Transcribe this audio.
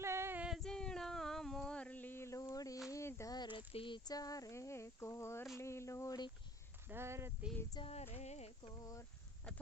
ઝીણા મોર લીલોડી ધરતી ચારે કોર, લીલોડી ધરતી ચારે કોર.